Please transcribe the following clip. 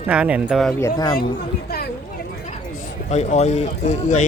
หนาแน่นแต่ว่าเวียดนาม อ่อยๆเอื่อยๆ